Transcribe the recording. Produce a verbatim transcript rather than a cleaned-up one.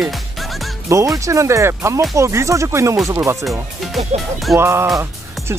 노을 치는데 밥 먹고 미소 짓고 있는 모습을 봤어요. 와, 진짜.